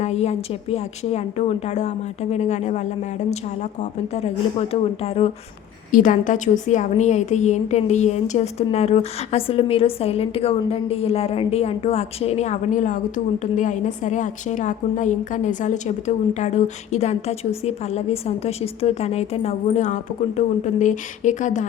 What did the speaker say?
అని చెప్పి అక్షయ్ అంటూ ఉంటాడు. ఆ మాట వినగానే వాళ్ళ మేడం చాలా కోపంతో రగిలిపోతూ ఉంటారు. ఇదంతా చూసి అవని అయితే ఏంటండి ఏం చేస్తున్నారు అసలు, మీరు సైలెంట్గా ఉండండి, ఇలా రండి అంటూ అక్షయ్ని అవని లాగుతూ ఉంటుంది. అయినా సరే అక్షయ్ రాకుండా ఇంకా నిజాలు చెబుతూ ఉంటాడు. ఇదంతా చూసి పల్లవి సంతోషిస్తూ తనైతే నవ్వుని ఆపుకుంటూ ఉంటుంది. ఇక.